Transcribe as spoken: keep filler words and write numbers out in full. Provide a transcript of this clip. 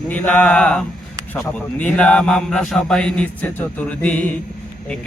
নিলাম, শপথ নিলাম আমরা সবাই নিচ্ছে চতুর্দিক।